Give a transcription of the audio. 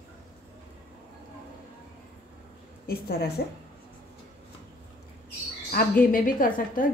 इस तरह से। आप घी में भी कर सकते हो।